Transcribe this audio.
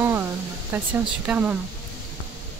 Passé un super moment.